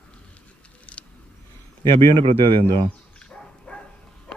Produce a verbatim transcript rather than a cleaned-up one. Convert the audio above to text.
ഈ അബിയുവിന്റെ പ്രത്യേകത എന്തുവാ?